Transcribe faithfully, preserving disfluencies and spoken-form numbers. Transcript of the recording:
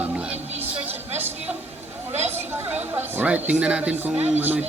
Vlog. Search and Rescue, Forensic Group, Alright, tingnan natin kung ano.